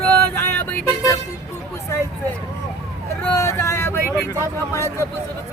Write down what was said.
रोज आया बहिणीचं कुंकू पुसायचं, रोज आया बहिणीच्या कपाळाचं पुसून.